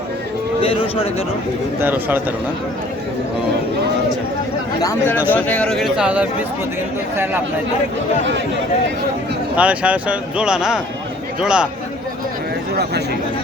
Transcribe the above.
13, 13.5। 13, 13.5 না? ও আচ্ছা। দাম 10-11 করে 4000 পিস প্রতি, কিন্তু চাই লাভ নাই। সাড়ে সাড়ে সাড়ে জোড়া না? জোড়া। জোড়া খাসি।